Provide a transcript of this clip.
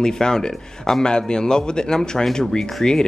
Found it. I'm madly in love with it and I'm trying to recreate